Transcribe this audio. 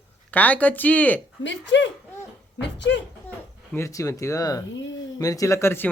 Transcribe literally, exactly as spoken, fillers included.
काय कच्ची? मिरची, मिरची. मिरची म्हणते का? मिरचीला करची.